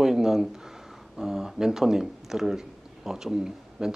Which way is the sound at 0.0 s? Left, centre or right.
Centre.